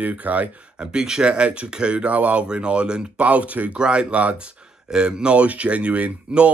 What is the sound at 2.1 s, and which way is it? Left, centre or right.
Speech, right.